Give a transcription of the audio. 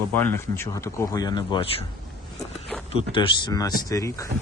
Глобальних нічого такого я не бачу. Тут теж 17 рік.